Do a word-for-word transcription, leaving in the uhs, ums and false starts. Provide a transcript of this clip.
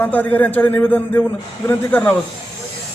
प्रांत अधिकारी यांच्याकडे निवेदन देऊन विनंती करणार आहोत.